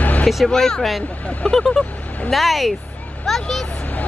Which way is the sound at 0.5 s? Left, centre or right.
Centre.